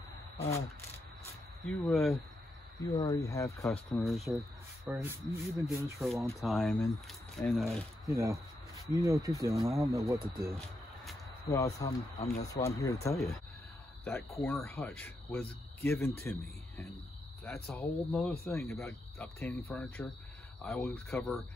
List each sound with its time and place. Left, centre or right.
0.4 s speech: centre
1.7 s speech: centre
11.5 s speech: centre
14.4 s speech: centre